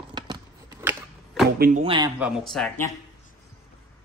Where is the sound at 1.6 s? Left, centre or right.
Right.